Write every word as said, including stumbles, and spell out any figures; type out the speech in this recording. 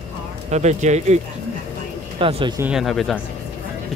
台北捷运淡水新线台北站。